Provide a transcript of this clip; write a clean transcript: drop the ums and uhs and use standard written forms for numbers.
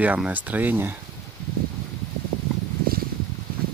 Деревянное строение.